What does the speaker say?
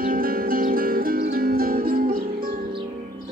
(no speech)